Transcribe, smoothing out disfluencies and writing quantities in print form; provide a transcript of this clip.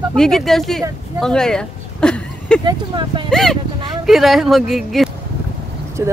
Gigit gak sih? Oh enggak ya? Dia cuma pengen ada kenalan. Kirain mau gigit. Sudah.